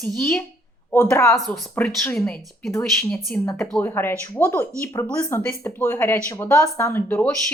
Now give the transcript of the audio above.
Одразу спричинить підвищення цін на тепло і гарячу воду, і приблизно десь тепло і гаряча вода стануть дорожчі.